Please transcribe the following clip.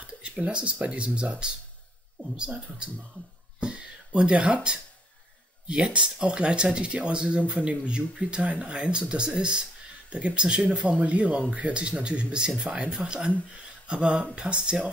Ich belasse es bei diesem Satz, um es einfach zu machen. Und er hat jetzt auch gleichzeitig die Auslesung von dem Jupiter in 1 und das ist, da gibt es eine schöne Formulierung, hört sich natürlich ein bisschen vereinfacht an, aber passt sehr oft.